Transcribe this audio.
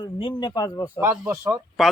নিম্নে 5 বছর। 5 বছর।